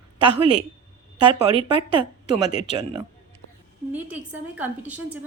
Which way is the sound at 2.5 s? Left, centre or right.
Left.